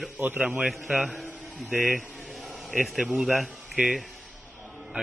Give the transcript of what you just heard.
Otra muestra de este Buda que.